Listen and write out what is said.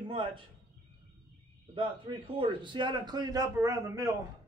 Much, about 3/4. You see, I done cleaned up around the mill.